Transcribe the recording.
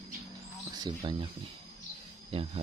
Masih banyak nih yang